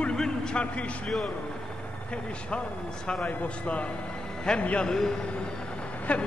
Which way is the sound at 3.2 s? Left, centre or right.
Left.